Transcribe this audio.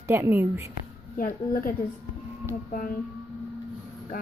That moves. Yeah, look at this mukbang.